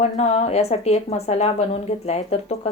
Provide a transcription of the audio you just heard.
आपण यासाठी एक मसाला बनवून घेतला आहे, तर तो.